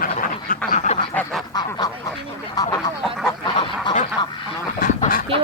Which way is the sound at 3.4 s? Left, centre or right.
Left.